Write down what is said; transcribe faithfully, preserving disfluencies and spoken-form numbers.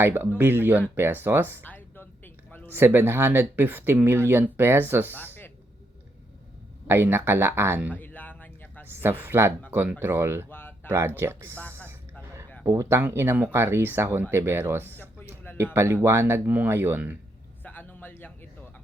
Billion pesos, seven hundred fifty million pesos ay nakalaan sa flood control projects. Putang ina mo ka, Risa Hontiveros. Ipaliwanag mo ngayon. Sa anomalyang ito, ang